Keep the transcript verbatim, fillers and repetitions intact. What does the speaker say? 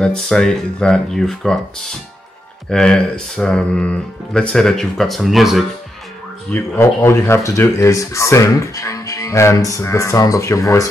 Let's say that you've got uh, some. Let's say that you've got some music. You all, all you have to do is sing, and the sound of your voice.